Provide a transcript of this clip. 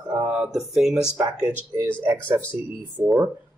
The famous package is XFCE4.